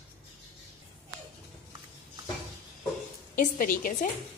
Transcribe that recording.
इस तरीके से।